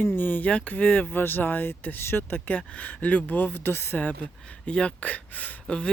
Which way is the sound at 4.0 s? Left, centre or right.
Left.